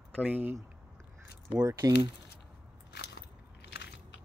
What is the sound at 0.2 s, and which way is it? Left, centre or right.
Speech, right.